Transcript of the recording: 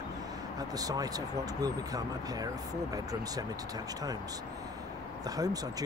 at the site of what will become a pair of four-bedroom semi-detached homes. The homes are due